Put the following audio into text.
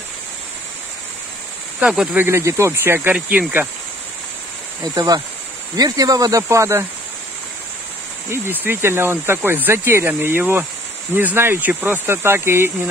Так вот выглядит общая картинка этого верхнего водопада. И действительно он такой затерянный, его не знаючи просто так и не